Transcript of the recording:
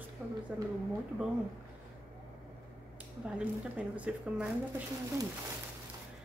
Os produtos da Melu muito bom. Vale muito a pena, você fica mais apaixonada ainda.